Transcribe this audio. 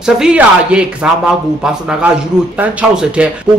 ဆဗီယာရဲ့ကစားသမားကိုဘာစီလိုနာကယူရိုတန်း60ထက်ပို